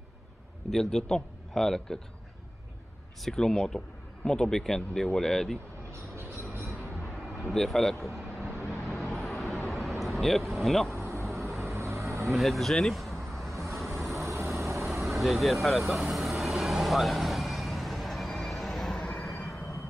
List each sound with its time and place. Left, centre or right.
0.7 s speech: centre
3.3 s speech: centre
5.9 s music: right
7.2 s speech: centre
8.6 s vehicle: centre
11.6 s vehicle: right
12.3 s vehicle: centre
14.1 s vehicle: right
14.7 s vehicle: centre
15.0 s speech: centre
15.9 s vehicle: centre